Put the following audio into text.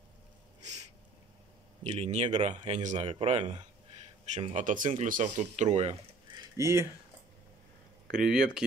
Или негра, я не знаю, как правильно. В общем, отоцинклюсов тут трое. И креветки.